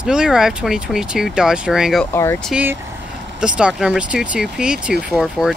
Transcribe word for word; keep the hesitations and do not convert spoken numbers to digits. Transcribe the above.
Newly arrived twenty twenty-two Dodge Durango R T. The stock number is two two P two four four.